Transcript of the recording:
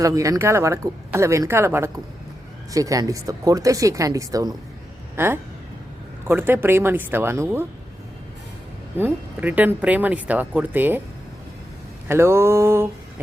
అలా వెనకాల పడకు, అలా వెనకాల పడకు. షేక్ హ్యాండ్ ఇస్తావు, కొడితే షేక్ హ్యాండ్ ఇస్తావు నువ్వు. కొడితే ప్రేమనిస్తావా నువ్వు? రిటర్న్ ప్రేమనిస్తావా కొడితే? హలో.